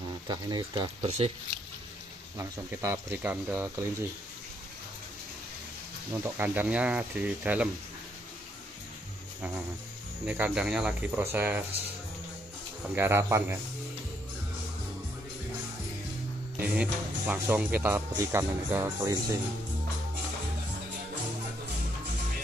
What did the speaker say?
Nah, ini sudah bersih, langsung kita berikan ke kelinci. Ini untuk kandangnya di dalam. Nah, ini kandangnya lagi proses penggarapan ya. Ini langsung kita berikan ini ke kelinci.